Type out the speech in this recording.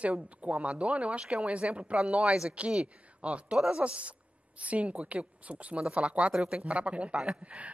Com a Madonna, eu acho que é um exemplo para nós aqui, ó, todas as cinco aqui, eu sou acostumada a falar quatro, eu tenho que parar para contar.